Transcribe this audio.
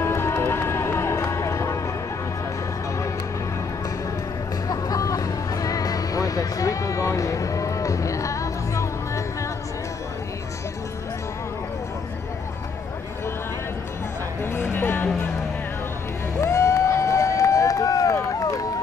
Ouais, celui qui a gagné.